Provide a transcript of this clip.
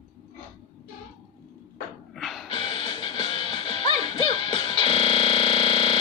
1, 2.